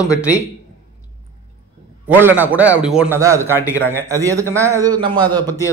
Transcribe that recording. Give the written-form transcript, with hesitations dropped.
வெற்றி. ஓடலைனா கூட அப்படி ஓடினதா அது காட்டிக்கிறாங்க. அது எதுக்குன்னா அது நம்ம அதை பற்றி.